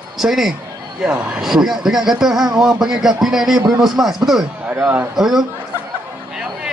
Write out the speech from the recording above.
Saya ni. Ya. Dengan kata hang orang panggil kat Penang ni Bruno Mars, betul? Ada. Apa tu?